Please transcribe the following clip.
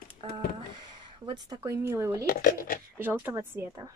Вот с такой милой улиткой желтого цвета.